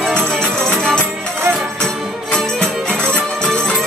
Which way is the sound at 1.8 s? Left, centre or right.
Centre.